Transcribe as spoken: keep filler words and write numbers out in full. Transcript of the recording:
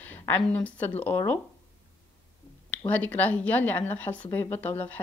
عاملينهم ستة الاورو. وهذيك راه هي اللي عامله بحال صبيبط اولا بحال.